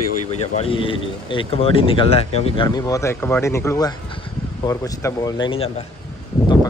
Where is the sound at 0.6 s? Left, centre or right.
Centre.